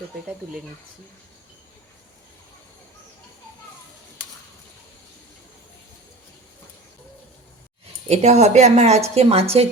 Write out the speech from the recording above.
পেঁপেটা তুলে নিচ্ছি। এটা হবে আমার আজকে মাছের।